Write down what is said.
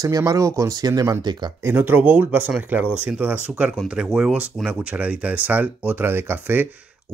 Semi amargo con 100 de manteca. En otro bowl vas a mezclar 200 de azúcar con 3 huevos, una cucharadita de sal, otra de café,